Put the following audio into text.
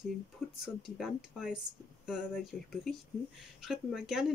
Den Putz und die Wand weiß, werde ich euch berichten. Schreibt mir mal gerne